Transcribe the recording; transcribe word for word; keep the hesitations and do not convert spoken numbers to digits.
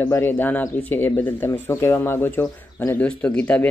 રબારીએ દાન આપ્યું છે એ બદલ તમે શું કહેવા માગો છો? અને દોસ્તો, ગીતાબેન.